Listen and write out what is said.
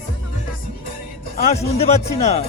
আর শুনতে পাচ্ছি না।